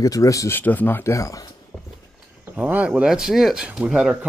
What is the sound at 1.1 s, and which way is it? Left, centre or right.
Speech, left.